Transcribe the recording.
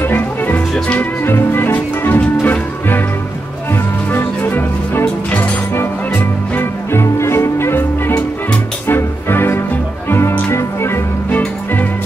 Yes, please.